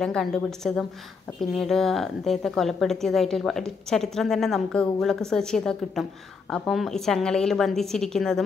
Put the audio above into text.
കണ്ടുപിടിച്ചതും പിന്നീട് അദ്ദേഹത്തെ കൊലപ്പെടുത്തിയതായിട്ട് ഒരു ചരിത്രം തന്നെ നമുക്ക് ഗൂഗിളൊക്കെ സെർച്ച് ചെയ്താൽ കിട്ടും. അപ്പം ഈ ചങ്ങലയിൽ ബന്ധിച്ചിരിക്കുന്നതും.